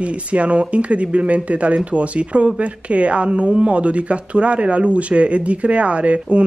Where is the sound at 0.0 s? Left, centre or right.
Right.